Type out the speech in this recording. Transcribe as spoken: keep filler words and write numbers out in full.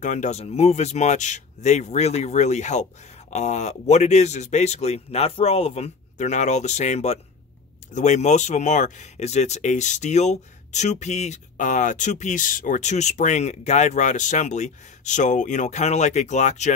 Gun doesn't move as much. They really, really help. Uh, what it is is basically, not for all of them, they're not all the same, but the way most of them are is it's a steel two-piece, uh, two-piece or two-spring guide rod assembly. So, you know, kind of like a Glock Gen.